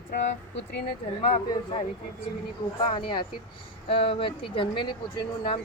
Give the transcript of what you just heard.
પુત્રીને જન્મ આપ્યો. સાવિત્રી દેવીની કૃપા અને આશીર્વાદથી જન્મેલી પુત્રીનું નામ.